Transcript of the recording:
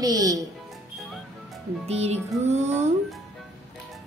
দীর্ঘ।